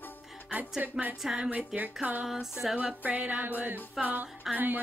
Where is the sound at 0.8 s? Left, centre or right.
Right.